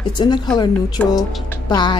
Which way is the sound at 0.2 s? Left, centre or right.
Centre.